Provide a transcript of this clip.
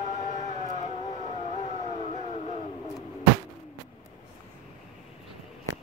(no speech)